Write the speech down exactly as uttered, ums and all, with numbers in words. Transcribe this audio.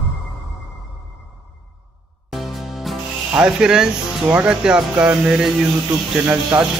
Hi friends, स्वागत है आपका मेरे यूट्यूब चैनल ताज।